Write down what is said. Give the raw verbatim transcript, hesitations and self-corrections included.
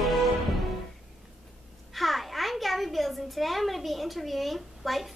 Hi, I'm Gabby Beals, and today I'm going to be interviewing Light.